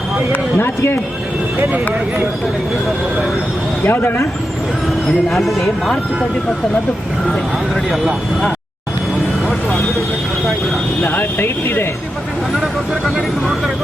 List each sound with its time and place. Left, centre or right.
3.8 s speech: left
5.3 s speech: centre
11.0 s speech: left
12.5 s speech: centre